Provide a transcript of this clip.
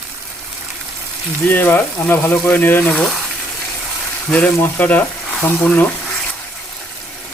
দিয়ে এবার আমরা ভালো করে নেড়ে নেব। নেড়ে মশলাটা সম্পূর্ণ।